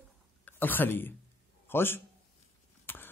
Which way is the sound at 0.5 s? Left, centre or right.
Left.